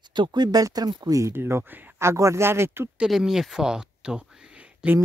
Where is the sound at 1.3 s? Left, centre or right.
Right.